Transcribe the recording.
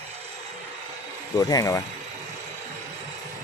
โดดแห้งแล้ววะ